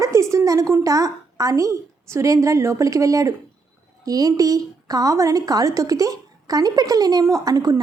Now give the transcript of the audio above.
తీస్తుందనుకుంటా అని సురేంద్ర లోపలికి వెళ్ళాడు. ఏంటి కావాలని కాలు తొక్కితే కనిపెట్టలేనేమో అనుకున్నా.